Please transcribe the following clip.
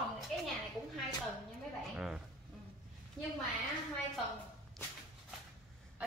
Cái nhà này cũng 2 tầng nha mấy bạn. Ừ. Nhưng mà 2 tầng. Ở